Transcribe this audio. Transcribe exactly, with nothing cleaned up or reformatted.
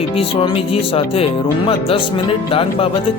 PP Swamiji સાથે રૂમમાં દસ મિનિટ ડાંગ બાબતે.